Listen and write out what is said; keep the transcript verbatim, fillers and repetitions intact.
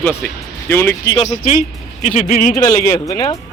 আছে। যেমন কি করছিস তুই, কিছু দুই নিচে লেগে আছে, তাই না?